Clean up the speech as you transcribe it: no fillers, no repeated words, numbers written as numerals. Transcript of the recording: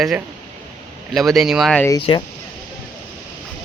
છે, એટલે બધાની વાહે રહી છે.